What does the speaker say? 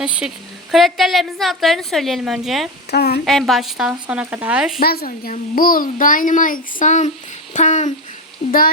Işık. Karakterlerimizin adlarını söyleyelim önce. Tamam. En baştan sona kadar. Ben söyleyeceğim. Bull, Dynamike, Sam, Pam,